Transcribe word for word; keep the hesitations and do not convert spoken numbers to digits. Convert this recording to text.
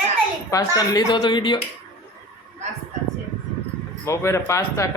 Pasta લીધો તો video. બપોરે પાસ્તા.